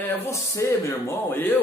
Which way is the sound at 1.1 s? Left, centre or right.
Left.